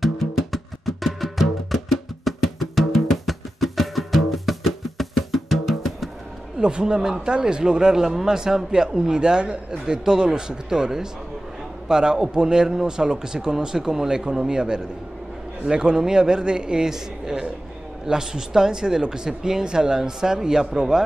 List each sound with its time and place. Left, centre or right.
0.0 s music: centre
6.6 s a man's voice: right